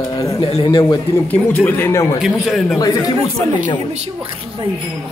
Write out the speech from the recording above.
الهناوات ديالهم كيموتوا على الهناوات. كيموتوا على الهناوات. والله الا كيموتوا على الهناوات. ماشي وقت ال live.